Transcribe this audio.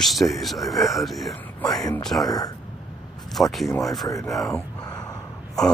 Days I've had in my entire fucking life right now.